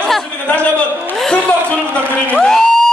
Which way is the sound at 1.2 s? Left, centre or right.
Centre.